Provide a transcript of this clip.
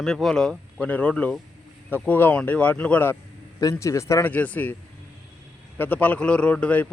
సమీపంలో కొన్ని రోడ్లు తక్కువగా ఉండి వాటిని కూడా పెంచి విస్తరణ చేసి పెద్ద పలకలూరు రోడ్డు వైపు.